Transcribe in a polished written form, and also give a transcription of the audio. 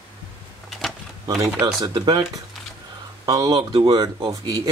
Nothing else at the back. Unlock the world of EA.